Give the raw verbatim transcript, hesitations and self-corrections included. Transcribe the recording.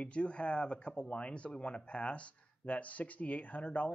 We do have a couple lines that we want to pass. That sixty-eight hundred dollar.